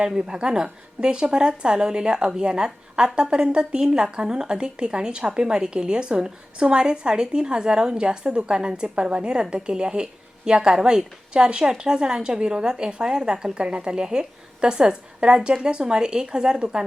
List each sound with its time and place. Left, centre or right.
0.0 s a woman's voice: centre